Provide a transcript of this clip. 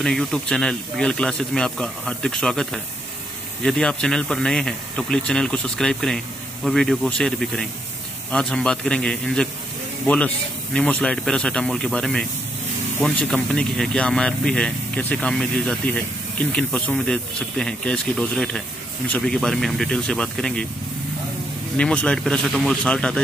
अपने YouTube channel BL classes में आपका हार्दिक स्वागत है। यदि आप चैनल पर नए हैं तो प्लीज़ चैनल को सब्सक्राइब करें और वीडियो को शेयर भी करें। आज हम बात करेंगे inject bolus nimesulide paracetamol के बारे में। कौन सी कंपनी की है, क्या MRP है, कैसे काम में दी जाती है, किन किन पशुओं में दे सकते हैं, क्या इसकी डोज रेट है, उन सभी के बारे में हम डिटेल से बात करेंगे। Nimesulide paracetamol salt आता है।